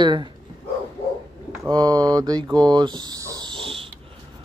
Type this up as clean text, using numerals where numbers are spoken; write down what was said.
Here. Oh, there goes.